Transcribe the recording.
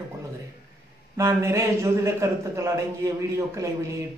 கொள்கிறேன். நான் நிறைய ஜோதிட கருத்துக்கள் அடங்கிய வீடியோக்களை வெளியிட்டு.